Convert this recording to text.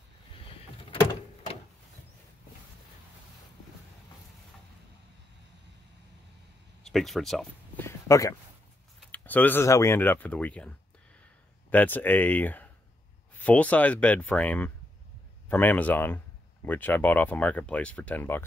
Speaks for itself. Okay, so this is how we ended up for the weekend. That's a full-size bed frame from Amazon, which I bought off a marketplace for 10 bucks.